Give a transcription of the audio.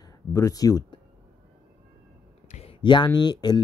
pursuit. يعني.